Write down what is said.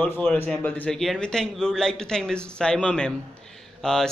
All four assemble the circuit, and we would like to thank Ms. Saima ma'am.